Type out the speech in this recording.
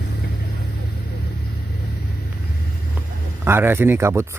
Area sini kabut.